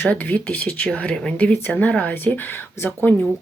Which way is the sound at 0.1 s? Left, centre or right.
Left.